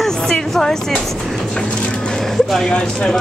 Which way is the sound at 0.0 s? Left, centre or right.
Centre.